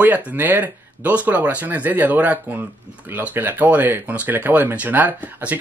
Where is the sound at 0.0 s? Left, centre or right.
Right.